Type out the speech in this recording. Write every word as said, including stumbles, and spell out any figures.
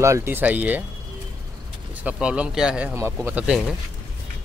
Altis आई है, इसका problem क्या है हम आपको बताते हैं।